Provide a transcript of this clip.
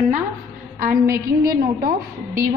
Now I am making a note of D1.